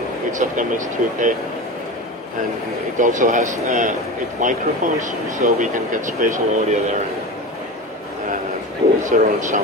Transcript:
Each of them is 2K, and it also has its microphones, so we can get spatial audio there and surround sound.